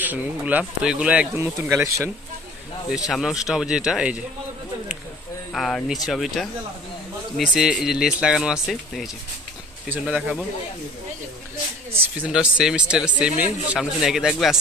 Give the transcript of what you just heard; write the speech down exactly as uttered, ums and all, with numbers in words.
গুলা তো এগুলো একদম নতুন কালেকশন। এই সামনের অংশটা হবে যেটা, এই যে, আর নিচে হবে এটা, নিচে এই যে লেস লাগানো আছে। এই যে পিছনটা দেখাবো, পিছনটা সেম স্টাইল সেমই, সামনে পিছনে একই থাকবে।